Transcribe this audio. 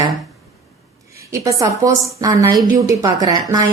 இப்ப சப்போஸ் நான் night duty பாக்குறேன். நான்